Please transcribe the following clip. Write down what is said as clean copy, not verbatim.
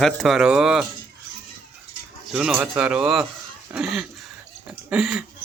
હથવારો, જૂનો હથવારો.